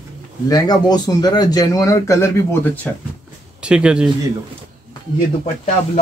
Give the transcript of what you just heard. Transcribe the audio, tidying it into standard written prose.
लहंगा बहुत सुंदर है, जेन्युइन और कलर भी बहुत अच्छा है। ठीक है जी। ये लो, ये दुपट्टा।